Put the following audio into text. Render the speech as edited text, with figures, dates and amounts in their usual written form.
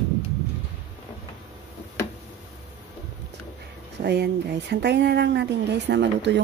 So, ayan guys. Hantayin na lang natin guys na maluto yung